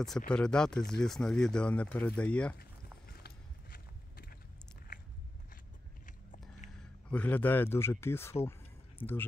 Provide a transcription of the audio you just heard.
Це передати, звісно, відео не передає. Виглядає дуже peaceful, дуже.